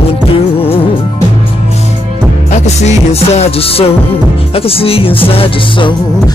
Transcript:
And through. I can see inside your soul. I can see inside your soul.